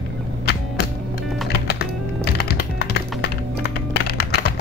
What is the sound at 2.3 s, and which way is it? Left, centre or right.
Music, left.